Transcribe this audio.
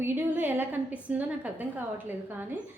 వీడియోలో ఎలా కనిపిస్తుందో నాకు అర్థం కావట్లేదు, కానీ.